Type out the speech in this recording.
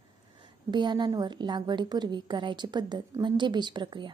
बियाणांवर लागवडीपूर्वी करायची पद्धत म्हणजे बीज प्रक्रिया.